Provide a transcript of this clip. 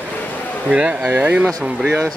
Mira, ahí hay una sombrilla.